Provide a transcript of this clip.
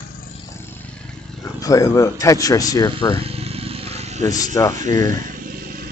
Play a little Tetris here for this stuff here.